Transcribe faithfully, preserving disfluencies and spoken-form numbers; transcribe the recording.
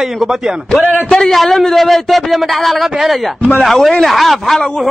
Inkubatiana. War Eritrea la Midoobay Itoobiya ma dhexdaa laga bixinaya? Madaxweyne Xaaf xalay wuxuu.